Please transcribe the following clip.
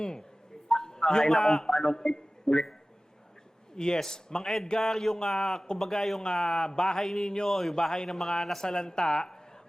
Bahay na kung paano ulit. Yes, Mang Edgar, yung kumbaga yung bahay ninyo, yung bahay ng mga nasalanta,